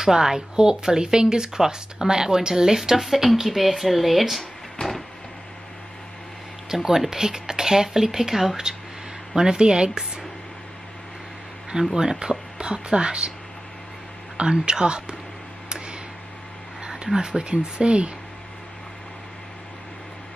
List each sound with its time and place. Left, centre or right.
0.0 s speech: centre
3.0 s speech: centre
6.7 s speech: centre
11.9 s speech: centre
14.3 s a sound: right
14.7 s speech: right
16.8 s speech: right